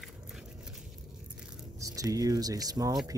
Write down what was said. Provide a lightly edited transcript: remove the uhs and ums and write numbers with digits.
Is to use a small piece.